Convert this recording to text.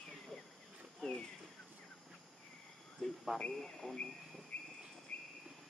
ដេកបាត់កូនហ្នឹង។